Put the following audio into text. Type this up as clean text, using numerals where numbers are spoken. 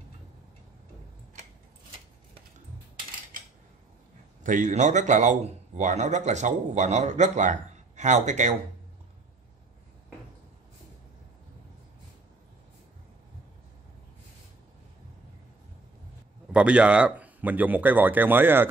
Thì nó rất là lâu và nó rất là xấu và nó rất là hao cái keo. Và bây giờ mình dùng một cái vòi keo mới.